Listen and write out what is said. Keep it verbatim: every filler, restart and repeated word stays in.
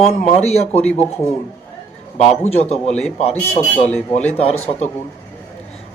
মারিয়া করিব খুন। বাবু যত বলে পারিষদ দলে বলে তার শতগুণ।